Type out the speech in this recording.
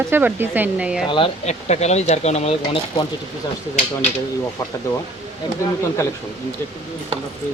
আছে, but design নাই আর। Colour একটা কালারই, যার কারণে আমাদের অনেক কোয়ান্টিটি পিস আসছে, যার কারণে এটা এই অফারটা দেওয়া। একদম নতুন কালেকশন, ইনটেক piece আমরা পেয়ে।